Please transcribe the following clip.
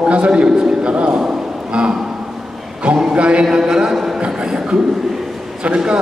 飾りをつけたら、まあ考えながら輝く。それか。